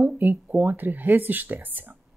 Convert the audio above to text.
Encontre resistência.